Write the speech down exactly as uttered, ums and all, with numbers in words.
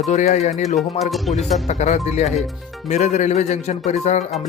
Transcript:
भदोरिया यांनी लोहमार्ग पोलिसात तक्रार दिली आहे. मिरज रेल्वे जंक्शन परिसरात.